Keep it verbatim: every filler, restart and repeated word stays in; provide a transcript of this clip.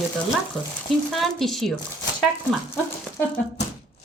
Da Lacoste. Timsahın dişi yok. Çakma.